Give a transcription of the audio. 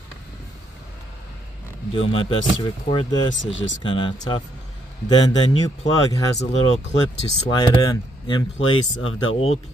I'm doing my best to record this, it's just kind of tough. Then the new plug has a little clip to slide in place of the old.